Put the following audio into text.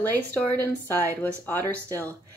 Lay stored inside was odder still.